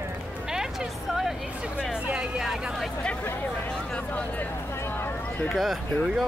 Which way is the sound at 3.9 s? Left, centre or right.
Centre.